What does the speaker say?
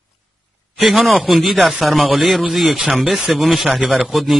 کیهان آخوندی در سرمقاله روز یکشنبه سوم شهریور خود نیز.